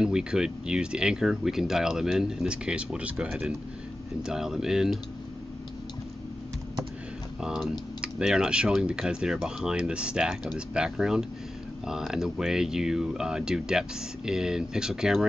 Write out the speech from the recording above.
We could use the anchor. We can dial them in. In this case, we'll just go ahead and dial them in. They are not showing because they are behind the stack of this background. And the way you do depth in Pixelcamera